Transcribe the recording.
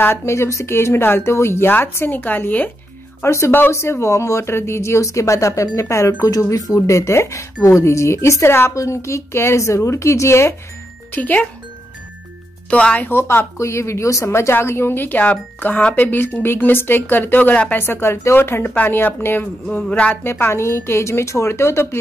रात में जब उसे केज में डालते हो वो याद से निकालिए और सुबह उसे वार्म वाटर दीजिए। उसके बाद आप अपने पैरोट को जो भी फूड देते हैं वो दीजिए। इस तरह आप उनकी केयर ज़रूर कीजिए, ठीक है। तो I hope आपको ये वीडियो समझ आ गई होंगी कि आप कहाँ पे बिग मिस्टेक करते हो। अगर आप ऐसा करते हो, ठंड पानी अपने रात में पानी केज में छोड़ते हो तो प्लीज।